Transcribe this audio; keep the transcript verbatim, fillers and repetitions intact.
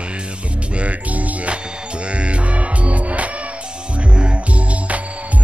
They in the back just acting bad.